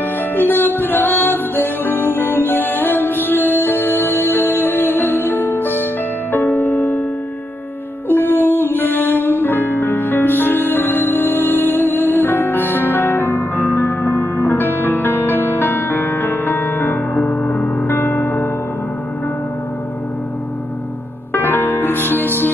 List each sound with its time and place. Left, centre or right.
0.4 s music: left
8.1 s music: left
21.3 s music: left